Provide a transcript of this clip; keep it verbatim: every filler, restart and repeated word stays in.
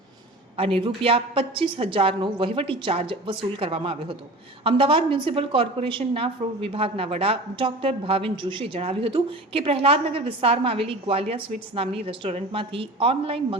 અને રૂપિયા પચીસ હજારનો વહીવટી ચાર્જ વસૂલ કરવામાં આવ્યો હતો. અમદાવાદ મ્યુનિસિપલ કોર્પોરેશનના ફૂડ વિભાગના વડા ડોક્ટર ભાવિન જોશીએ જણાવ્યું હતું કે પ્રહલાદનગર વિસ્તારમાં આવેલી ગ્વાલિયા સ્વીટ્સ નામની રેસ્ટોરન્ટમાંથી ઓનલાઈન.